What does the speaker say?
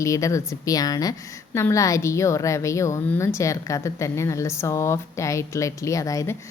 ഇഡ്ഡലിയുടെ റെസിപ്പിയാണ്. നമ്മൾ അരിയോ റവയോ ഒന്നും ചേർക്കാതെ തന്നെ നല്ല സോഫ്റ്റ് ആയിട്ടുള്ള ഇഡ്ഡലി, അതായത്